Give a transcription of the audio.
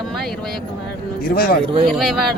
అమ్మ 21 వార్డు నుంచి. 20 ward. 20 ward.